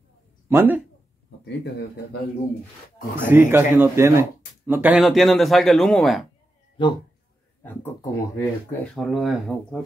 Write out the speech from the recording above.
¿Mande? Apenas se sale el humo. Sí, casi no tiene. No, casi no tiene donde salga el humo, vea. No, como que solo es un cuerpo.